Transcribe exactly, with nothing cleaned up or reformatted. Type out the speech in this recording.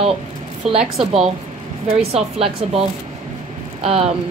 Flexible, very soft, flexible. Um,